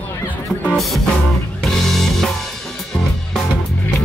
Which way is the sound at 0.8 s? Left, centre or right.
Centre.